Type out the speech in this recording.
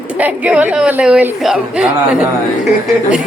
Thank you বলে বলে welcome. দাঁড়া দাঁড়া।